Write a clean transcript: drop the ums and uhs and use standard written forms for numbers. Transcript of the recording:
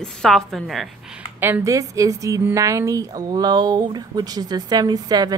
Softener. And this is the 90 load, which is the 77